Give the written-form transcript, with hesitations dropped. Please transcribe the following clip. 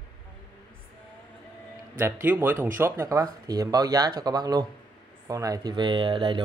Đẹp thiếu mỗi thùng xốp nha các bác, thì em báo giá cho các bác luôn. Con này thì về đầy đủ.